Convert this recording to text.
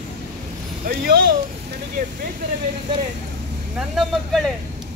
ಅಯ್ಯೋ, ನನಗೆ ಬೇಸರವೇನೆಂದರೆ ನನ್ನ ಮಕ್ಕಳೇ.